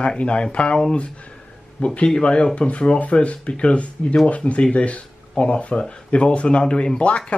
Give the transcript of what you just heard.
£99. But keep your eye open for offers because you do often see this on offer. They've also now do it in black, I